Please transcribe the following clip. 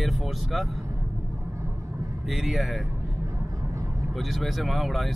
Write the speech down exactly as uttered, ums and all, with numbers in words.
Air force का area है, तो जिस वजह से वहाँ उड़ा नहीं।